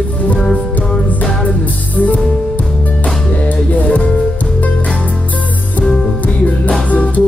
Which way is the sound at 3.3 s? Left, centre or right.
Left.